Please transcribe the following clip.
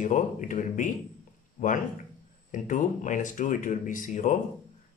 It will be 1, then 2 minus 2, it will be 0.